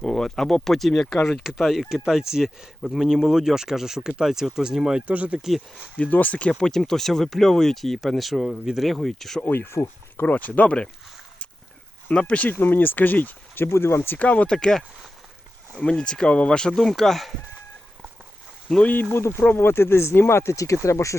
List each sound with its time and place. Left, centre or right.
0.0 s speech: centre
5.0 s speech: right
5.4 s speech: centre
6.0 s speech: left
6.5 s speech: centre
9.5 s speech: left
10.2 s speech: left
12.1 s speech: left
12.5 s speech: left
13.7 s speech: left
14.2 s speech: left
15.8 s speech: centre
18.8 s speech: left